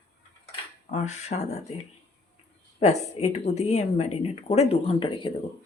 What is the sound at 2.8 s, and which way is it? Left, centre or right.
Speech, left.